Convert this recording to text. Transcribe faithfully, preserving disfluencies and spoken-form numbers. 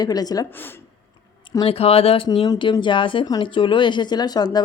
ফেলেছিলাম। মানে খাওয়া দাওয়ার নিয়ম টিয়ম যা আছে, মানে চলেও এসেছিলাম সন্ধ্যা।